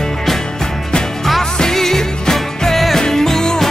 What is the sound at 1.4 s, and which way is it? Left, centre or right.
Music, centre.